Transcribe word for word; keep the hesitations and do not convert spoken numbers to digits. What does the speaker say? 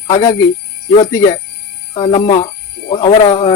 ಹಾಗಾಗಿ ಇವತ್ತಿಗೆ ಆ, ನಮ್ಮ ಅವರ.